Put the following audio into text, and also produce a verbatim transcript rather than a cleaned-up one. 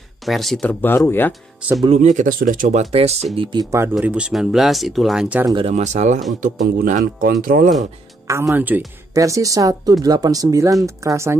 Versi terbaru ya. Sebelumnya kita sudah coba tes di FIFA dua ribu sembilan belas, itu lancar, nggak ada masalah untuk penggunaan controller, aman cuy. Versi satu delapan sembilan rasanya.